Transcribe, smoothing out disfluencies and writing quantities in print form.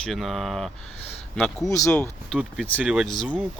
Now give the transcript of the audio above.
Ще на кузов, тут підсилювач звуку.